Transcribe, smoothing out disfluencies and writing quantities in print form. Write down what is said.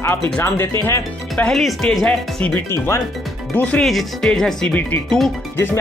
आप एग्जाम देते हैं। पहली स्टेज है CBT 1, दूसरी स्टेज है CBT 2, जिसमें।